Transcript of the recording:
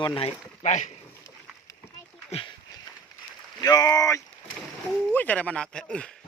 ยนให้ไป โย้ย โอ้ย จะได้มาหนักแท้